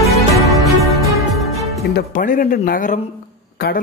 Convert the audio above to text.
இந்த 12 நகரம் கடல்.